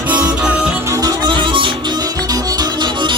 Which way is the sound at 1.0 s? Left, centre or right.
Right.